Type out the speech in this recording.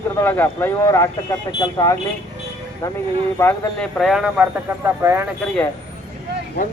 ಶೀಘ್ರದೊಳಗೆ flyover ಆಗ್ತಕ್ಕಂಥ ಕೆಲಸ ಆಗಲಿ. ನಮಗೆ ಈ ಭಾಗದಲ್ಲಿ ಪ್ರಯಾಣ ಮಾಡ್ತಕ್ಕಂಥ ಪ್ರಯಾಣಿಕರಿಗೆ.